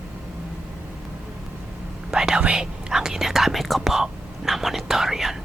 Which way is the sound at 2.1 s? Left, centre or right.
Centre.